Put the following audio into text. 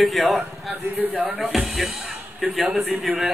เขียวๆ อ่ะ สีเขียวๆ เนาะ เขียวๆ มันสีผิวเลย